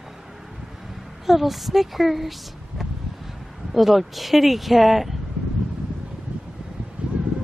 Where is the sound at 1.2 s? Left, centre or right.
Centre.